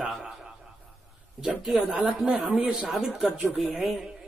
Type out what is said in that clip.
जबकि अदालत में हम ये साबित कर चुके हैं।